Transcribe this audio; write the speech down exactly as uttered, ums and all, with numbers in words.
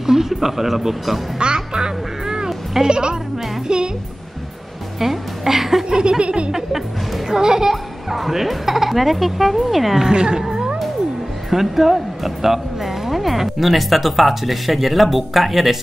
Come si fa a fare la bocca? È enorme! Eh? Eh? Guarda che carina! Bene. Non è stato facile scegliere la bocca e adesso